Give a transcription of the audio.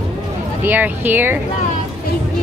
They are here.